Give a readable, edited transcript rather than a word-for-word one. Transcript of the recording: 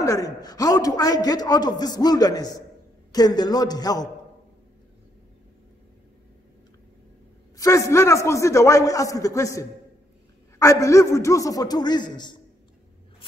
Wondering, how do I get out of this wilderness? Can the Lord help? First, let us consider why we ask the question. I believe we do so for two reasons.